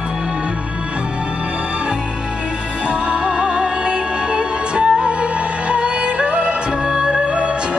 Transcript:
ลิขิตฟ้าลิขิตใจ ให้รักเธอรักฉั